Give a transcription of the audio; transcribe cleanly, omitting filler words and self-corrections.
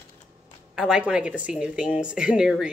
I like when I get to see new things in new